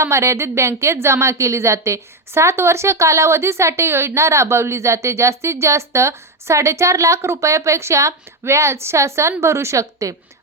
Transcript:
मर्यादित बँकेत जमा केली जाते. 7 वर्ष कालावधीसाठी योजना राबवली जाते. जास्तीत जास्त 4.5 लाख रुपयापेक्षा व्याज शासन भरू शकते.